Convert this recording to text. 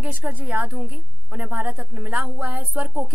मंगेशकर जी याद होंगे, उन्हें भारत रत्न मिला हुआ है। स्वर।